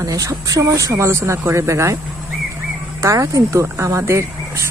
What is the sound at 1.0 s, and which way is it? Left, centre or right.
Speech, right.